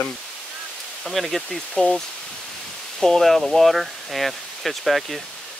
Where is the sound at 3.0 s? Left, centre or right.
Centre.